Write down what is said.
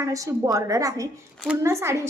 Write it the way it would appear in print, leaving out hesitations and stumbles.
अशी बॉर्डर आहे. पूर्ण साडी.